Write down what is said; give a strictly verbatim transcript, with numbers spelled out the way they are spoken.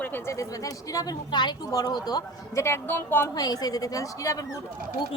করে ফেলছে। দেখতে পাচ্ছেন স্টিরাপের হুকটা আরেকটু বড় হতো, যেটা একদম কম হয়ে গেছে। দেখতে পাচ্ছেন স্টিরাপের হুক হুক।